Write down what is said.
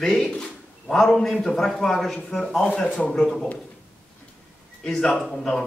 Twee, waarom neemt de vrachtwagenchauffeur altijd zo'n grote bocht? Is dat omdat een